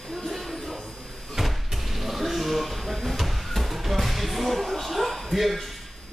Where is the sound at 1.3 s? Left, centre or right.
Centre.